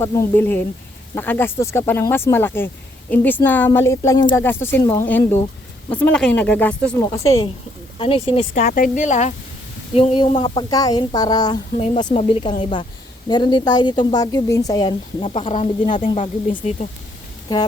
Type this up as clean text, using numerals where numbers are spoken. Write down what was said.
Mong bilhin, nakagastos ka pa ng mas malaki. Imbis na maliit lang yung gagastusin mo, ang endo, mas malaki yung nagagastos mo kasi ano, siniscattered nila yung mga pagkain para may mas mabili kang iba. Meron din tayo ditong Baguio beans, ayan, napakarami din nating Baguio beans dito. Grabe.